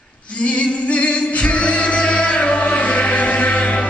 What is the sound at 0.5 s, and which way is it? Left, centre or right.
Music, left.